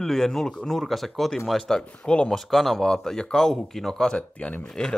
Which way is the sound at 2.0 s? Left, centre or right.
Left.